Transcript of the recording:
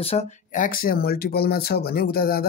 छ। एक्स यहाँ मल्टिपलमा छ भने उता जाँदा।